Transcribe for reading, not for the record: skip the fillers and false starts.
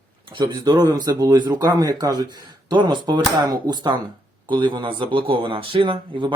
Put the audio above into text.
Щоб зі здоров'ям все було і з руками, як кажуть. Тормоз повертаємо у стан, коли вона заблокована шина, і ви